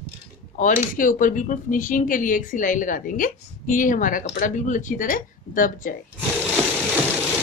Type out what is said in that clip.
और इसके ऊपर बिल्कुल फिनिशिंग के लिए एक सिलाई लगा देंगे कि ये हमारा कपड़ा बिल्कुल अच्छी तरह दब जाए।